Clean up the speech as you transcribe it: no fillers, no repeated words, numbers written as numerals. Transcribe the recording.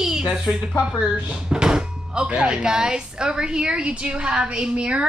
That's for the puppers. Okay, Very guys, nice. Over here you do have a mirror.